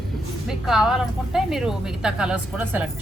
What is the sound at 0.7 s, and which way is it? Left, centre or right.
Speech, centre.